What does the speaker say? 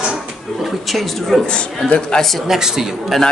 That we change the rules and that I sit next to you and I.